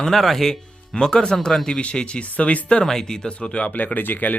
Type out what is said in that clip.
सांगणार आहे मकर संक्रांतीविषयीची सविस्तर माहिती. तर श्रोते, आपल्याकडे जे कॅलेंडर